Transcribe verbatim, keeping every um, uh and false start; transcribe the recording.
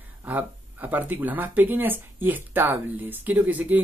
A, a partículas más pequeñas y estables. Quiero que se queden.